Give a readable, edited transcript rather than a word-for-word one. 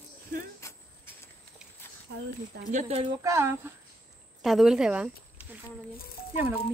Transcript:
Ya estoy boca. Está dulce, va. Ya me lo comí.